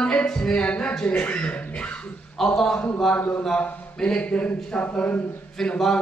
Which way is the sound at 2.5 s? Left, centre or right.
Centre.